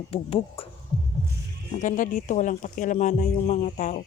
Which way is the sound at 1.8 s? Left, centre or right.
Left.